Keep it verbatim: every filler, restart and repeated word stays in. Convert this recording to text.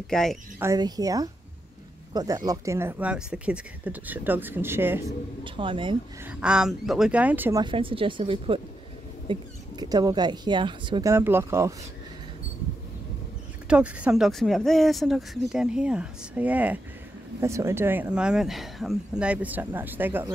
Gate over here. Got that locked in at the moment so the kids, the dogs can share time in. Um, but we're going to, my friend suggested we put the double gate here, so we're going to block off dogs. Some dogs can be up there, some dogs can be down here. So yeah, that's what we're doing at the moment. Um, the neighbours don't much, they got